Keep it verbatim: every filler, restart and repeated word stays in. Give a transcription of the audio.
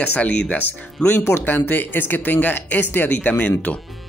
Salidas. Lo importante es que tenga este aditamento.